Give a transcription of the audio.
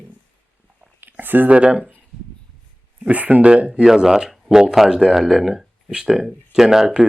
Sizlere üstünde yazar voltaj değerlerini, işte genel.